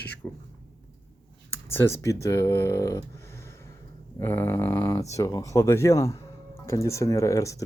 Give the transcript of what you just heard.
Це з-під цього хладагена кондиціонера R130.